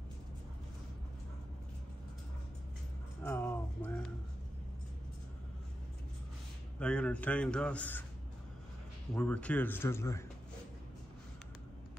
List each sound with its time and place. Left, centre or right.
3.3 s music: centre
6.8 s a man's voice: centre
9.1 s speech: centre